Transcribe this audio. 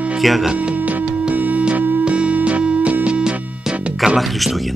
και αγάπη. Καλά Χριστούγεννα.